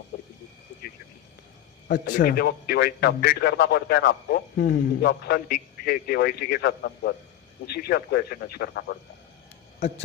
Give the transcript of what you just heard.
Number की। अच्छा। लेकिन जब आप डिवाइस अपडेट करना पड़ता है ना आपको, तो जो आपका लिंक है केवाईसी के साथ नंबर, उसी से आपको एसएमएस करना पड़ता है। अच्छा।